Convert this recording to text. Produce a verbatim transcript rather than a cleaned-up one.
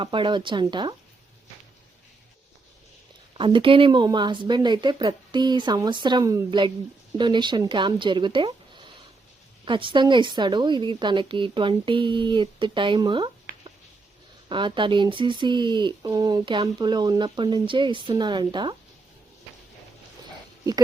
కాపాడవచ్చంట. అందుకేనేమో మా హస్బెండ్ అయితే ప్రతి సంవత్సరం blood donation camp జరిగితే ఖచ్చితంగా ఇస్తాడు. ఇది తనకి twenty eighth time. తను ఎన్సిసి క్యాంపులో ఉన్నప్పటి నుంచే ఇస్తున్నారంట. ఇక్కడ.